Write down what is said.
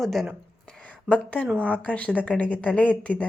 ಹೋದನು. ಭಕ್ತನು ಆಕಾಶದ ಕಡೆಗೆ ತಲೆ ಎತ್ತಿದನು.